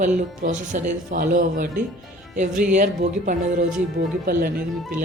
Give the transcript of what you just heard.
పళ్ళు ప్రాసెస్ అనేది ఫాలో అవ్వండి. ఎవ్రీ ఇయర్ భోగి పండుగ రోజు ఈ భోగి పళ్ళు అనేది మీ పిల్లలు.